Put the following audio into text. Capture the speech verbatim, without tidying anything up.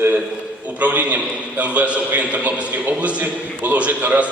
Управлінням М В С України Тернопільської області було вжито раз.